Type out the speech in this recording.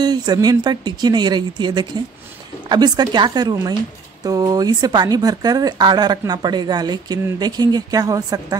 ज़मीन पर टिकी नहीं रही थी। ये देखें, अब इसका क्या करूँ मैं, तो इसे पानी भरकर आड़ा रखना पड़ेगा, लेकिन देखेंगे क्या हो सकता।